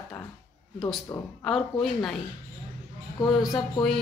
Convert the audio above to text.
दोस्तों, और कोई नहीं, कोई सब कोई।